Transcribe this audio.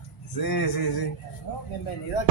Sí, sí, sí. Bueno, bienvenido.